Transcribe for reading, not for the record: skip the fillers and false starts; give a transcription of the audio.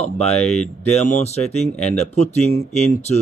By demonstrating and putting into